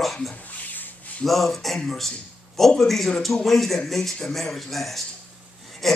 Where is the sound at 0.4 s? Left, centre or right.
Left.